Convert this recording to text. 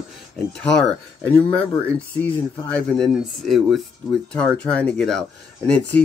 And Tara. And you remember in season 5, and then it was with Tara trying to get out. And then season